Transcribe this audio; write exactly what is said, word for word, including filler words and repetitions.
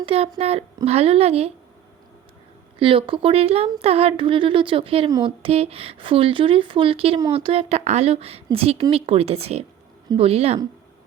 আপনার ভালো লাগে? লক্ষ্য করিলাম তাহার ঢুলুঢুলু চোখের মধ্যে ফুলঝুরির ফুলকির মতো একটা আলো ঝিকমিক করিতেছে। বলিলাম,